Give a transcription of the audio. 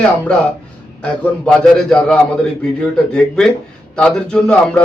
আমরা এখন বাজারে যারা আমাদের এই ভিডিওটা দেখবে তাদের জন্য আমরা।